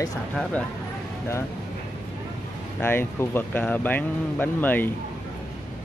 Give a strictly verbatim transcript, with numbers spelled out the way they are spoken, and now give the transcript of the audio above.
Sạch hết rồi. Đó. Đây khu vực bán bánh mì.